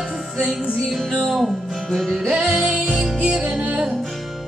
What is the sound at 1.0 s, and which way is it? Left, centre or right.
Music, centre.